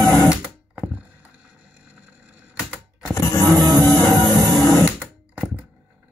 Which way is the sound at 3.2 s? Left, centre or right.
Left.